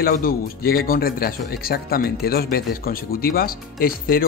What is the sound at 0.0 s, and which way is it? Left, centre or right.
Speech, left.